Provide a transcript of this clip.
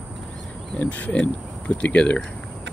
and put together.